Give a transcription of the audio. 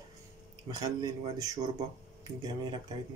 مخلل، وادي الشوربة الجميلة بتاعتنا.